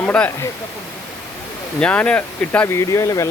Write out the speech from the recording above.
നമ്മുടെ ഞാൻ ഇട്ട വീഡിയോയിൽ.